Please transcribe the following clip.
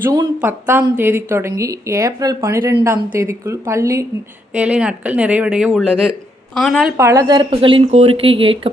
June 10ஆம் தேதி தொடங்கி ஏப்ரல் 12ஆம் தேதிக்குள் பள்ளி வேலை நாட்கள் நிறைவடைய உள்ளது. ஆனால் பல தரப்புகளின் கோரிக்கை ஏற்க.